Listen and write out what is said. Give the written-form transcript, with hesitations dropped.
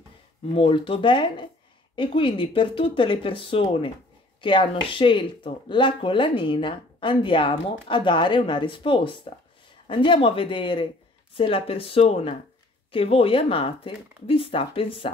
Molto bene, e quindi per tutte le persone che hanno scelto la collanina andiamo a dare una risposta. Andiamo a vedere se la persona che voi amate vi sta pensando.